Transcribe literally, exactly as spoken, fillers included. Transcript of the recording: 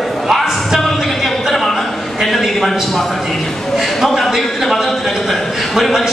Last അവറിൽ കിട്ടിയ ഉത്തരമാണ് എന്റെ നീതിമാൻ വിശ്വാസം ജീവിക്കും. നോക്കാം, ദൈവത്തിന്റെ വചനത്തിനകത്ത് ഒരു മനുഷ്യൻ.